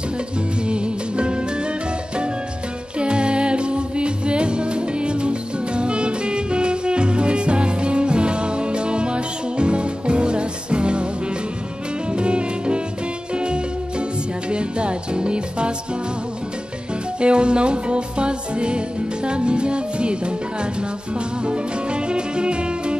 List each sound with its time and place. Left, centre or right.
0.7 s music: right
3.0 s music: right
12.1 s music: right
17.2 s music: right
21.5 s music: right